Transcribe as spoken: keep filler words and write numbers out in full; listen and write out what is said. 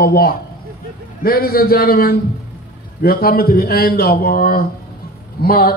Walk. Ladies and gentlemen, we are coming to the end of our march.